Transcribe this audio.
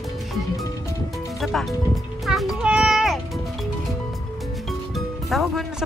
Isa pa. Come here. Tawagon mo sa.